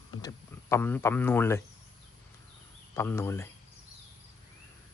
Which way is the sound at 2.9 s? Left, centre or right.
Centre.